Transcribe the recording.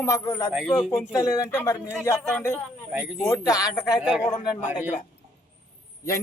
మాకు లబ్ధి పొందుతలేదంటే మరి మేము చేస్తామండి. కోర్టు ఆట కాగితాలు కూడా ఉన్నాయండి మా దగ్గర.